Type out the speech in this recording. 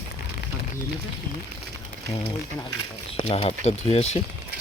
না, হাতটা ধুয়ে আসি।